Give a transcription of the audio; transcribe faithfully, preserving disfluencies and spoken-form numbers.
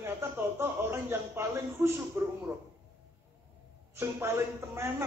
Ternyata Toto orang yang paling khusyuk berumroh. Sing paling tenanan.